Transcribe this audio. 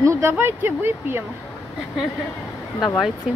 Ну, давайте выпьем. Давайте.